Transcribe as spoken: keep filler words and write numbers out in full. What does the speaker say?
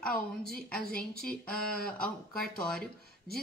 Aonde a gente, uh, o cartório.